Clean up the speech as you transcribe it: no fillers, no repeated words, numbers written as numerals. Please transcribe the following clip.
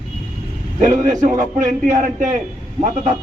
తెలుగుదేశం ఒకప్పుడు ఎన్టీఆర్ అంటే మత.